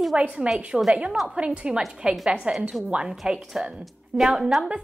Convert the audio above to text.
Way to make sure that you're not putting too much cake batter into one cake tin. Now, number